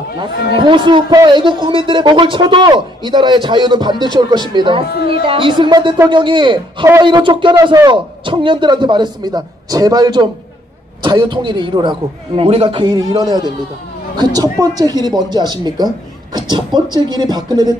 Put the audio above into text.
맞습니다. 보수우파 애국 국민들의 목을 쳐도 이 나라의 자유는 반드시 올 것입니다. 맞습니다. 이승만 대통령이 하와이로 쫓겨나서 청년들한테 말했습니다. 제발 좀 자유통일을 이루라고. 네. 우리가 그 일을 이뤄내야 됩니다. 그 첫 번째 길이 뭔지 아십니까? 그 첫 번째 길이 박근혜